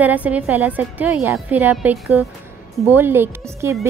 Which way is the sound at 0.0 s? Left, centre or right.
Centre.